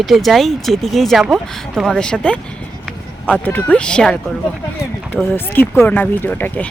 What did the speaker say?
হেঁটে যাই, যেদিকেই যাব তোমাদের সাথে অতটুকুই শেয়ার করব, তো স্কিপ করো না ভিডিওটাকে।